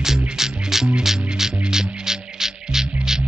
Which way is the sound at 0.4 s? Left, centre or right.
Centre.